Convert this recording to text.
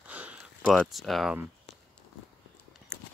But